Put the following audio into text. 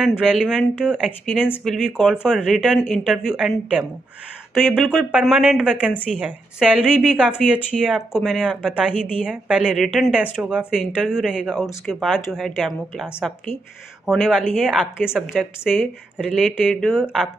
And relevant experience will be called for written interview and demo. तो ये बिल्कुल permanent vacancy है। Salary भी काफ़ी अच्छी है, आपको मैंने बता ही दी है। पहले रिटन टेस्ट होगा, फिर इंटरव्यू रहेगा और उसके बाद जो है डेमो क्लास आपकी होने वाली है। आपके सब्जेक्ट से रिलेटेड। आप।